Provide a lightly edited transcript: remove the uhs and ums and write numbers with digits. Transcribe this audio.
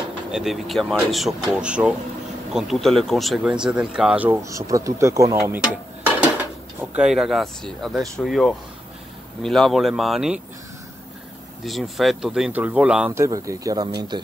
E devi chiamare il soccorso con tutte le conseguenze del caso, soprattutto economiche. Ok ragazzi, adesso io mi lavo le mani, disinfetto dentro il volante perché chiaramente.